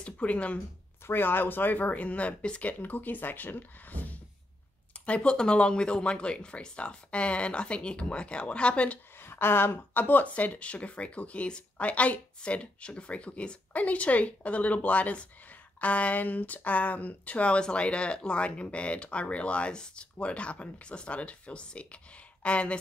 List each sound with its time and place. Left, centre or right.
0.0 s speech: left
1.0 s speech: left
5.0 s speech: centre
9.2 s speech: left; by 22.8 s centre